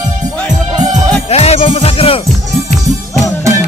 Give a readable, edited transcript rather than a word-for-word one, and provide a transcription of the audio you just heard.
Ei, bo mwsakwrwng.